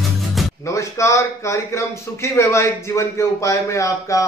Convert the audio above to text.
नमस्कार, कार्यक्रम सुखी वैवाहिक जीवन के उपाय में आपका